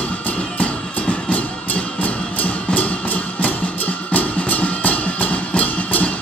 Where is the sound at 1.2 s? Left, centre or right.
Left.